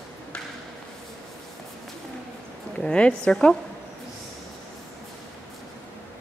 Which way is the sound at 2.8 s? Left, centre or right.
Centre.